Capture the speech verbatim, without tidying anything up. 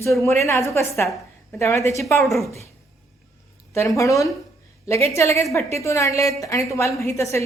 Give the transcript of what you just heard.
चुरमुरे नाजूक असतात, त्यामुळे त्याची पावडर होते. तर म्हणून लगेचच्या लगेच भट्टीतून आणलेत आणि तुम्हाला माहीत असेल.